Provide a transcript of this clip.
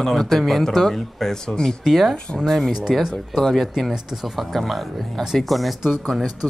No te miento, 94,000 pesos. Mi tía, una de mis tías, todavía tiene este sofá cama, güey. Así con estos.